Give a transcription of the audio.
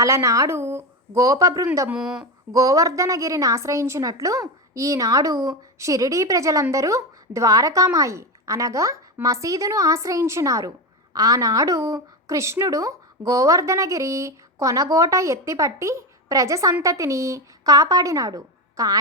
అలనాడు గోపబృందము గోవర్ధనగిరిని ఆశ్రయించినట్లు ఈనాడు షిరిడీ ప్రజలందరూ ద్వారకామాయి అనగా మసీదును ఆశ్రయించినారు. ఆనాడు కృష్ణుడు గోవర్ధనగిరి కొనగోట ఎత్తిపట్టి ప్రజ సంతతిని కాపాడినాడు.